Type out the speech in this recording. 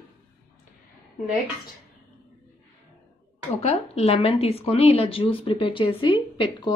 Next ఒక lemon తీసుకొని ఇలా జ్యూస్ ప్రిపేర్ చేసి పెట్టుకోవాలి.